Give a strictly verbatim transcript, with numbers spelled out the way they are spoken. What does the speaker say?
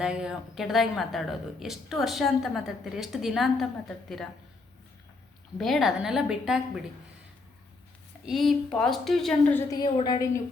ಕೆಟ್ಟದಾಗಿ ಮಾತಾಡೋದು. ಎಷ್ಟು ವರ್ಷ ಅಂತ ಮಾತಾಡ್ತೀರಿ, ಎಷ್ಟು ದಿನ ಅಂತ ಮಾತಾಡ್ತೀರಾ? ಬೇಡ, ಅದನ್ನೆಲ್ಲ ಬಿಟ್ಟಾಕ್ಬಿಡಿ. ಈ ಪಾಸಿಟಿವ್ ಜನರ ಜೊತೆಗೆ ಓಡಾಡಿ ನೀವು.